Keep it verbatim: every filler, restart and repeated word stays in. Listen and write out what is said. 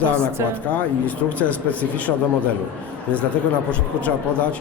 Nakładka i instrukcja jest specyficzna do modelu, więc dlatego na początku trzeba podać.